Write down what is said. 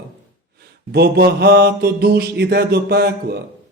Бо багато душ іде до пекла.